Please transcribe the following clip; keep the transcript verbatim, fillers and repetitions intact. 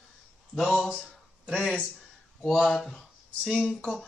dos, tres, cuatro, cinco.